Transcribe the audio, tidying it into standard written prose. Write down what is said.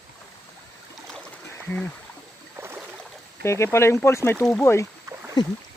Peke pala yung falls, may tubo eh.